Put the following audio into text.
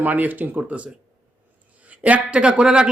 Money exchange করতেছে। 1 টাকা করে রাখলে।